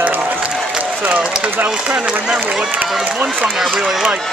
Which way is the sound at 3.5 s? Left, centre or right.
Centre.